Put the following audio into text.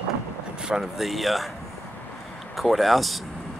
In front of the courthouse.